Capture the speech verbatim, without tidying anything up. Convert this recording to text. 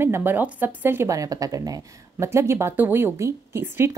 Number of सब cell के बारे में पता करना है। मतलब ये बात तो वही होगी कि स्ट्रीट।